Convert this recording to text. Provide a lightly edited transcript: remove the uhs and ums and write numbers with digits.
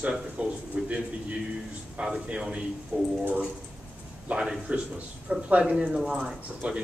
Receptacles would then be used by the county for Light Christmas, For plugging in the lights. For plugging.